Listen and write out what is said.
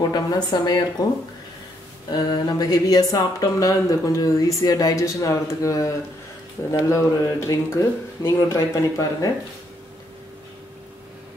போட்டோம்னா செமையாக இருக்கும். நம்ம ஹெவியாக சாப்பிட்டோம்னா இந்த கொஞ்சம் ஈஸியாக டைஜஷன் ஆகிறதுக்கு நல்ல ஒரு ட்ரிங்க்கு. நீங்களும் ட்ரை பண்ணி பாருங்கள்.